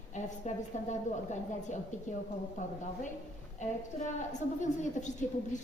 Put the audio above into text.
W sprawie standardu organizacji opieki okołoporodowej, która zobowiązuje te wszystkie publiczne